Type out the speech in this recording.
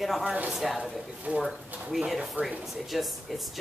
Get a harvest out of it before we hit a freeze. It's just.